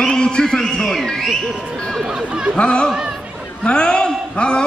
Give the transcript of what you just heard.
Znowu Lucyfer dzwoni. Halo? Halo? Halo?